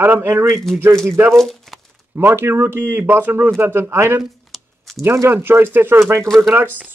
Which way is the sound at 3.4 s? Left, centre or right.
Right.